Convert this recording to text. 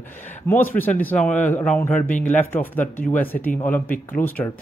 Most recently around her being left off the USA team Olympic roster.